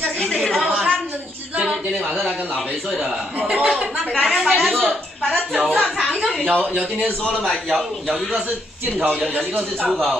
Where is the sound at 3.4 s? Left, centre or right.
Right.